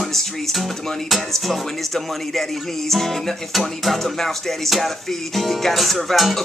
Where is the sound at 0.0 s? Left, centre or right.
Centre.